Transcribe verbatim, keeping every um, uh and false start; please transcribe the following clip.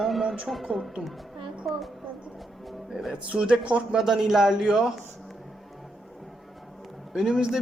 Ben çok korktum. Ben korkmadım. Evet, Sude korkmadan ilerliyor. Önümüzde.